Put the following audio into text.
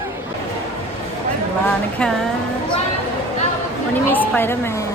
ถึงแล้วนะคะ วันนี้มีสไปเดอร์แม